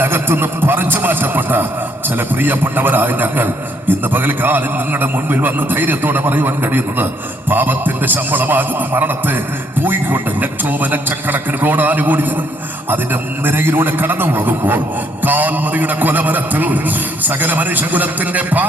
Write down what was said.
അകത്തുനിന്ന് പറിച്ചു മാറ്റപ്പെട്ട ചില പ്രിയപ്പെട്ടവരായ ഞങ്ങൾ ഇന്ന് പകൽക്കാലം നിങ്ങളുടെ മുൻപിൽ വന്ന് ധൈര്യത്തോടെ പറയുവാൻ കഴിയുന്നത്, പാപത്തിന്റെ ശമ്പളമാകുന്ന മരണത്തെ പോയിക്കൊണ്ട് ലക്ഷോപലക്ഷക്കണക്കിന് കോടാനുകോടി ജനം അതിന്റെ നിരയിലൂടെ കടന്നു പോകുമ്പോൾ കാൽവറിയുടെ കൊലമരത്തിൽ സകല മനുഷ്യകുലത്തിന്റെ